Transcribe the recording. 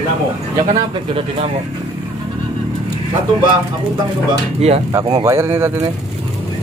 Dinamo. Ya kenapa sudah dinamo? Satu, Mbak, aku utang itu, Mbak. Iya. Aku mau bayar ini tadi nih.